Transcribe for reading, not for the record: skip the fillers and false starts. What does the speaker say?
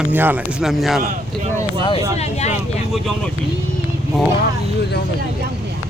များလားအစ္စလာမ်များလား။ အစ္စလာမ်များတယ်။ ဘယ်လိုကြောင်းတော့ရှိ ဟော ဒီလိုကြောင်းတော့ရှိတယ်။